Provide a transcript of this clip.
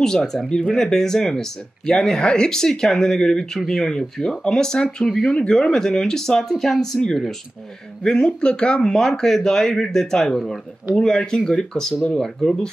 Bu zaten birbirine benzememesi. Yani hepsi kendine göre bir tourbillon yapıyor ama sen tourbillonu görmeden önce saatin kendisini görüyorsun. Ve mutlaka markaya dair bir detay var orada. Urwerk'in garip kasaları var. Global.